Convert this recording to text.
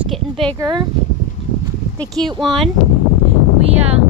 Getting bigger. The cute one. We